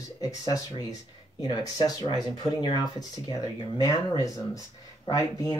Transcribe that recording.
Accessories, you know, accessorizing, putting your outfits together, your mannerisms, right? Being